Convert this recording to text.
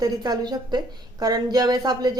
तरी चालू शकते, कारण ज्यावेळेस आपले जे